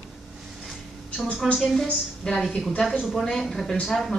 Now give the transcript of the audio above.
Somos conscientes de la dificultad que supone repensar.